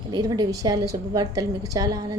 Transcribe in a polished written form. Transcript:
ఇటువంటి విషయాలు శుభవార్తలు మీకు చాలా ఆనందం.